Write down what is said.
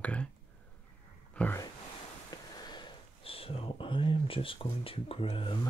Okay? Alright. So I am just going to grab.